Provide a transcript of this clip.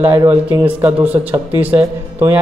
Royal Kings का 236 है। तो यहाँ।